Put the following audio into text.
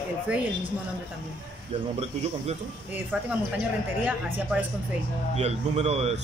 El Face y el mismo nombre también. ¿Y el nombre tuyo completo? Fátima Montaño Rentería, así aparezco en Face. ¿Y el número de